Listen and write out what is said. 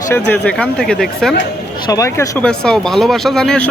যে যেখান থেকে দেখছেন সবাইকে শুভেচ্ছা ও ভালোবাসা জানিয়ে।